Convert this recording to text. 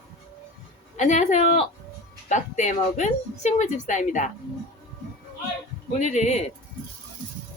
안녕하세요. 막대먹은 식물집사입니다. 오늘은